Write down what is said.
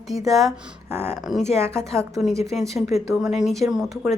দিদা নিজে একা থাকতো, নিজে পেনশন পেতো, মানে নিজের মতো করে।